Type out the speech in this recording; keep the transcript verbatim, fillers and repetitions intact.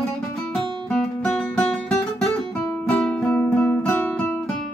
(no speech)